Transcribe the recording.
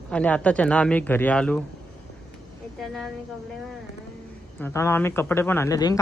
आणि आताच आहे ना आम्ही घरी आलो. येताना आम्ही कपडे आता आम्ही कपडे पण आणले.